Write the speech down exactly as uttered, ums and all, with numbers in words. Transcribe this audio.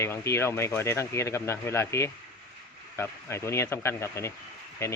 บางทีเราไม่ค่อยได้สังเกตนะครับนะเวลาขี่ ครับไอ้ตัวนี้สำคัญครับตัวนี้แค่นี้